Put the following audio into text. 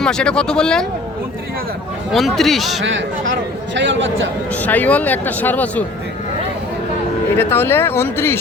মাস। এটা কত বললেন? 29। সাইওয়াল একটা সার বাছুর। এটা তাহলে 29।